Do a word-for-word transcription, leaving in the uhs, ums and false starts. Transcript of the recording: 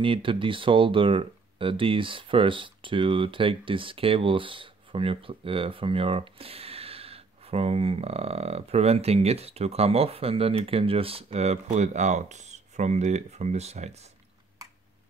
Need to desolder uh, these first to take these cables from your uh, from your from uh, preventing it to come off, and then you can just uh, pull it out from the from the sides.